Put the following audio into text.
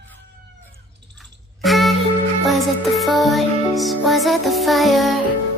Was it the voice? Was it the fire?